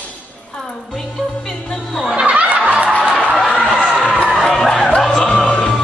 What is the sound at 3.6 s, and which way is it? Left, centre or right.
Crowd, centre.